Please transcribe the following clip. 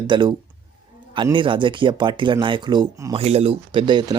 పెద్దలు, అన్ని రాజకీయ పార్టీల నాయకులు, మహిళలు పెద్ద ఎత్తున.